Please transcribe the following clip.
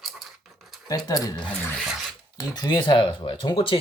배터리를 하는 회사. 이 두 회사가 좋아요. 전고체.